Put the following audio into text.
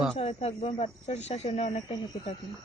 সংসারে থাকবো, বাট শ্বশুর শাশুড়ি নিয়ে অনেকটা হ্যাপি থাকবো।